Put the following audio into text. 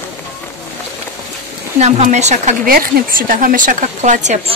Инам ҳамеша как верхний пӯшида, ҳамеша как платья.